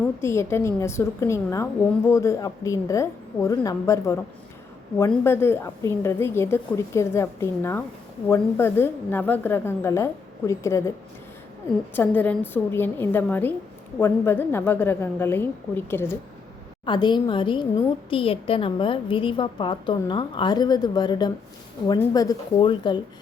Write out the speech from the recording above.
108 நீங்கள் சுருக்குனீங்கன்னா 9 அப்படின்ற ஒரு நம்பர் வரும். 9 அப்படின்றது எதை குறிக்கிறது அப்படின்னா 9 நவகிரகங்களை குறிக்கிறது. சந்திரன், சூரியன் இந்த மாதிரி 9 நவகிரகங்களையும் குறிக்கிறது. அதே மாதிரி 108 நம்ம விரிவாக பார்த்தோம்னா 60 வருடம், 9 கோள்கள்.